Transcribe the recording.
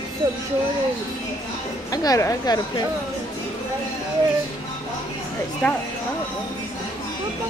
Some Jordans. I got a pair. Right here. Hey, stop, stop.